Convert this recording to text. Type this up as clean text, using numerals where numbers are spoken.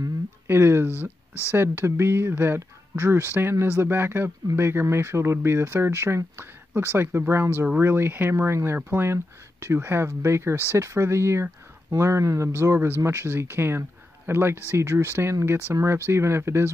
It is said to be that Drew Stanton is the backup. Baker Mayfield would be the third string. Looks like the Browns are really hammering their plan to have Baker sit for the year, learn and absorb as much as he can. I'd like to see Drew Stanton get some reps, even if it is